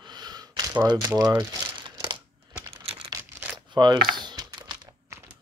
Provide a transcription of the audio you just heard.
5 black. 5.